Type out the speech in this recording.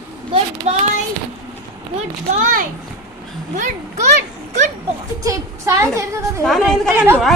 Good boy, good boy, good good good boy. స్నానం చేయింది కదా. స్నానం అయింది కదా.